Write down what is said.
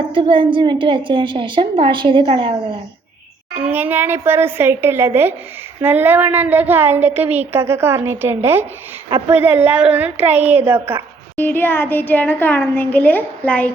10-15 minute വെച്ചതിന് ശേഷം wash ചെയ്ത് കളയാവുന്നതാണ്. ഇങ്ങനെയാണ് ഇപ്പോൾ റിസൾട്ട് ഉള്ളത്. നല്ലവണ്ണം എന്റെ കാലിന്റെയൊക്കെ വീക്കൊക്കെ കുറഞ്ഞിട്ടുണ്ട്. അപ്പോൾ ഇതെല്ലാവരും ഒന്ന് ട്രൈ ചെയ്ത് നോക്കാം. വീഡിയോ ആദ്യമായിട്ടാണ് കാണുന്നതെങ്കിൽ ലൈക്ക്.